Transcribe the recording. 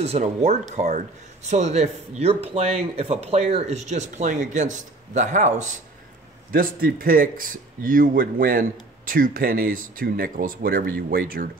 Is an award card so that if a player is just playing against the house, this depicts you would win 2 pennies, 2 nickels, whatever you wagered.